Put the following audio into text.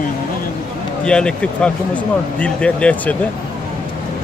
Diyalektik farkımız var dilde, lehçede.